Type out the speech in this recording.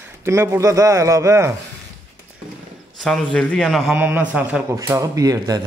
Demək, burada da əlavə sanuzeldir, yəni hamamla sanitar qovşağı bir yerdədir.